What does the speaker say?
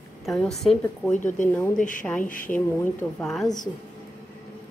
Então eu sempre cuido de não deixar encher muito o vaso.